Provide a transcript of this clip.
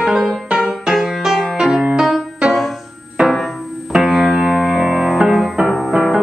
(no speech)